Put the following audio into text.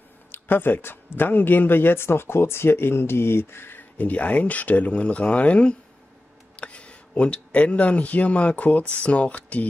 Perfekt. Dann gehen wir jetzt noch kurz hier in die Einstellungen rein und ändern hier mal kurz noch die